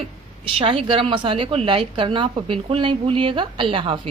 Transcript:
शाही गरम मसाले को लाइक करना आप बिल्कुल नहीं भूलिएगा। अल्लाह हाफिज़।